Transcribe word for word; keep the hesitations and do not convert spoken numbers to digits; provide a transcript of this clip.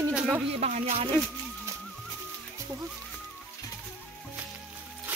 चलो। ये बहाने आ रहे।